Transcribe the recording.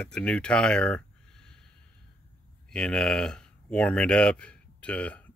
The new tire and warm it up to